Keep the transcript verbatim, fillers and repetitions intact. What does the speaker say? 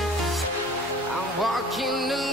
I'm walking.